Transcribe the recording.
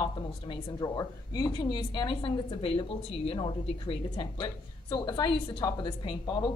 Not the most amazing drawer. You can use anything that's available to you in order to create a template. So if I use the top of this paint bottle,